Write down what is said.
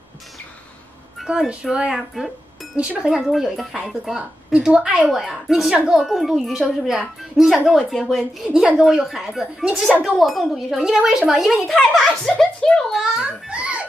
光，你说呀，你是不是很想跟我有一个孩子？光，你多爱我呀！你只想跟我共度余生，是不是？你想跟我结婚，你想跟我有孩子，你只想跟我共度余生，因为为什么？因为你太怕失去我。